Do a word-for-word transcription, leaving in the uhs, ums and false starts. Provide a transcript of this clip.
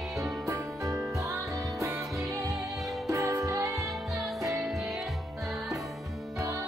Barnen de leker, tvättar sin hetta.